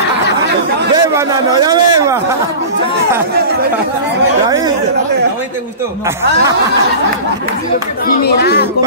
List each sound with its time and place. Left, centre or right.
0.9 s a man's voice: centre
8.1 s speech: left